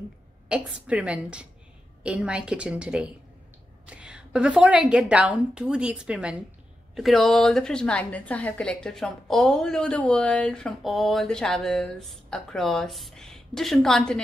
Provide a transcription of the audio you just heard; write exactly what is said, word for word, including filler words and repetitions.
Experiment in my kitchen today. But before I get down to the experiment, look at all the fridge magnets I have collected from all over the world, from all the travels across different continents.